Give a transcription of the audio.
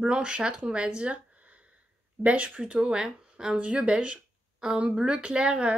Blanchâtre on va dire. Beige plutôt, ouais. Un vieux beige. Un bleu clair.